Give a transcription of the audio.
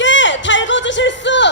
달궈주실 수.